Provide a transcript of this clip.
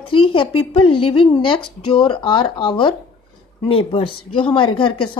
3 है, people living next door are our neighbours. जो हमारे घर के साथ।